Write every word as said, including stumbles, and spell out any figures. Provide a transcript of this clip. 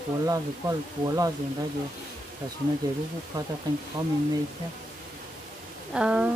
Của lo rồi có của lo rồi đó chứแต่ฉันจะรู้ว่าเขาจะเป็นเขามีไม่ใช่ Ờ.